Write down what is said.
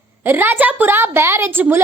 Rajapur barrage.